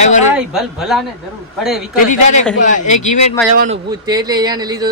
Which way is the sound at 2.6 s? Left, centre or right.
Left.